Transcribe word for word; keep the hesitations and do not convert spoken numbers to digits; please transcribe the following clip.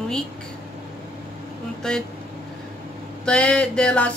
Week, un té, té de la.